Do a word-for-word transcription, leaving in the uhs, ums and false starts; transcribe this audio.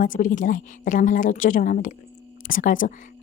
गव्हाचं पीठ घेतलेलं आहे. तर आम्हाला रोजच्या जेवणामध्ये सकाळचं.